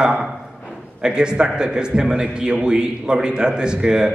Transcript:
Aquest acte que estem aquí avui, la veritat és que